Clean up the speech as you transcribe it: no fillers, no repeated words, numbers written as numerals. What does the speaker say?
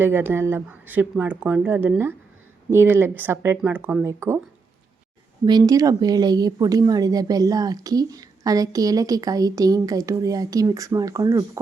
ಅದನ್ನೆಲ್ಲ ಶಿಫ್ಟ್ ಮಾಡಿಕೊಂಡು ಅದನ್ನು ನೀರೆಲ್ಲ ಸಪ್ರೇಟ್ ಮಾಡ್ಕೊಬೇಕು. ಬೆಂದಿರೋ ಬೇಳೆಗೆ ಪುಡಿ ಮಾಡಿದ ಬೆಲ್ಲ ಹಾಕಿ, ಅದಕ್ಕೆ ಏಲಕ್ಕಿ ಕಾಯಿ, ತೆಂಗಿನಕಾಯಿ ತುರಿ ಹಾಕಿ ಮಿಕ್ಸ್ ಮಾಡ್ಕೊಂಡು.